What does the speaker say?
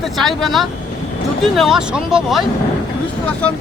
চাইবে না। যদি নেওয়া সম্ভব হয় পুলিশ প্রশাসন।